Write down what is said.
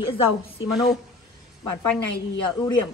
Đĩa dầu Shimano. Bản phanh này thì ưu điểm.